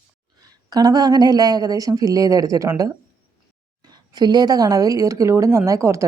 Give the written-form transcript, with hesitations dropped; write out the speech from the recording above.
കണവ അങ്ങനെയെല്ലാം ഏകദേശം ഫില്ല് ചെയ്തെടുത്തിട്ടുണ്ട്. ഫില്ല് ചെയ്ത കണവയിൽ ഈർക്കിലൂടെ നന്നായി കോർത്തെടുക്കാം.